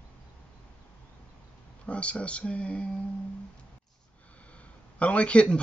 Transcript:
Processing. I don't like hitting